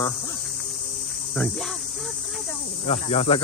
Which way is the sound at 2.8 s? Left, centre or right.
Centre.